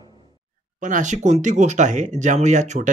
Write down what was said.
पण अशी कोणती गोष्ट आहे ज्यामुळे या छोट्या